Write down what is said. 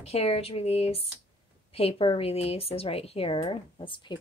Carriage release, paper release is right here. That's paper.